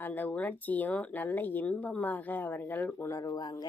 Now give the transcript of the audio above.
அந்த உணர்ச்சியும் நல்ல இன்பமாக அவர்கள் உணருவாங்க.